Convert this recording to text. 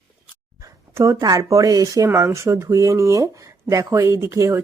তো তারপরে এসে মাংস ধুয়ে নিয়ে দেখো এইদিকে।